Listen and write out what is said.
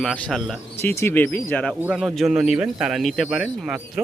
মাশাআল্লাহ, চিচি বেবি যারা উড়ানোর জন্য নেবেন তারা নিতে পারেন মাত্র।